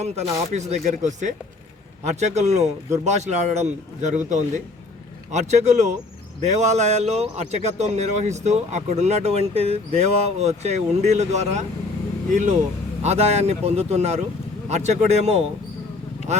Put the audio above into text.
తన ఆఫీసు దగ్గరికి వస్తే అర్చకులను దుర్భాషలాడడం జరుగుతోంది. అర్చకులు దేవాలయాల్లో అర్చకత్వం నిర్వహిస్తూ అక్కడున్నటువంటి వచ్చే ఉండీల ద్వారా వీళ్ళు ఆదాయాన్ని పొందుతున్నారు. అర్చకుడేమో.